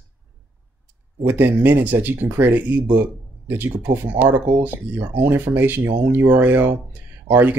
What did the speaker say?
Within minutes that you can create an ebook that you can pull from articles, your own information, your own URL, or you can